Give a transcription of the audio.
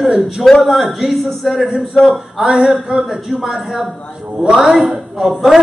Enjoy life. Jesus said it himself, I have come that you might have life abundant.